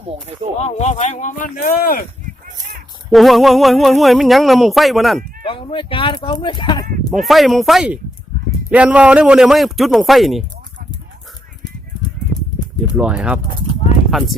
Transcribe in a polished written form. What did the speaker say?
หัวไผหัวมันเด้อ ห้วยห้วยห้วยห้วยห้วย มันหยังนะ บั้งไฟบ่นั่น กองอำนวยการ กองอำนวยการ บั้งไฟ บั้งไฟ แล่นว่าวได้บ่เนี่ย มาจุดบั้งไฟนี่ เรียบร้อยครับ พัน